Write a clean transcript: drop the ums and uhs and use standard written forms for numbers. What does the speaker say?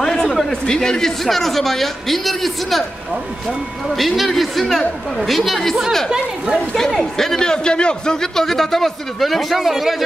Bindir gitsinler o zaman ya. Bindir gitsinler. Bindir gitsinler. Bindir gitsinler. Benim bir öfkem yok. Zılgıt mılgıt atamazsınız. Böyle bir şey var.